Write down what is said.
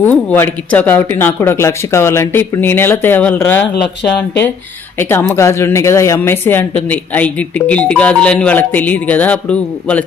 వాడికి ఇచ్చావు కాబట్టి నాకు కూడా 1 లక్ష కావాలంటే, ఇప్పుడు నేను ఎలా తేవాలరా లక్ష అంటే, అయితే అమ్మ గాజులు ఉన్నాయి కదా అవి అమ్మేసే అంటుంది. అవి గిల్ట్ గాజులు అని వాళ్ళకి తెలియదు కదా. అప్పుడు వాళ్ళ